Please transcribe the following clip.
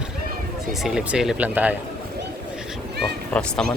Sisilip-silip lang tayo. Oh, Rastaman.